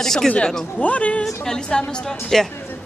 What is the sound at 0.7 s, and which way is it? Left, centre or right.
Speech, left.